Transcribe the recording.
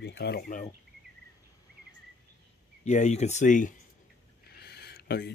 I don't know. Yeah, you can see.